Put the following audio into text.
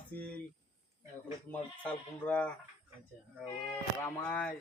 তিল, তারপরে তোমার চাল কুমড়া, আচ্ছা। রামাই।